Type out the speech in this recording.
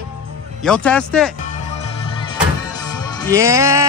You'll test it? Yeah!